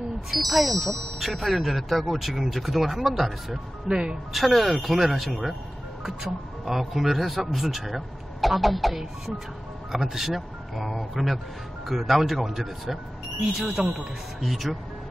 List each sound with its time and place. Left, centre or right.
0.3 s speech: centre
3.8 s speech: centre
4.3 s speech: centre